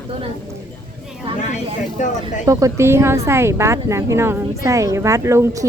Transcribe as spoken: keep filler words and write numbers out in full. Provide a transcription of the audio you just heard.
ปกติเฮาใส่บัตรนะพี่น้องใส่บัตรลงคิ